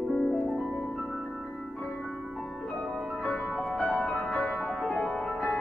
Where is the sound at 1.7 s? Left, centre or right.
Left.